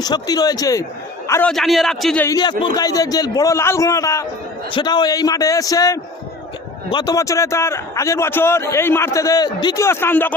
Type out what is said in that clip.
শক্তি রয়েছে। আরও জানিয়ে রাখছি যে ইলিয়াসপুর গাইদের যে বড় লাল ঘোড়াটা সেটাও এই মাঠে এসে গত বছরে তার আগের বছর এই মাঠ থেকে দ্বিতীয় স্থান দখল।